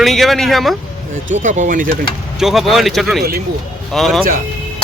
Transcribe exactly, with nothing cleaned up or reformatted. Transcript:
ચટણી કહેવાની છે આમાં? ચોખા પૌવાની ચટણી. ચોખા પૌવાની ચટણી. લીંબુ, હા, હા. મરચા.